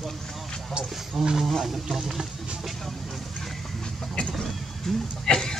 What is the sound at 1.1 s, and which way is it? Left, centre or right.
Speech, centre.